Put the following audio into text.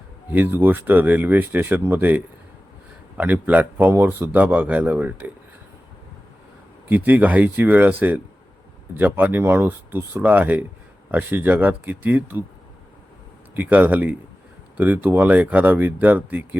हीच गोष्ट रेल्वे स्टेशनमध्ये आणि प्लॅटफॉर्मवर सुद्धा बघायला मिळते. किती घाईची वेळ असेल, जपानी माणूस तुसडा आहे अशी जगात कितीही टीका झाली तरी तुम्हाला एखादा विद्यार्थी.